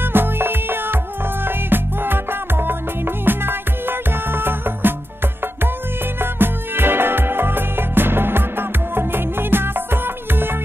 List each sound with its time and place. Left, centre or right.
0.0 s music: right
6.3 s music: right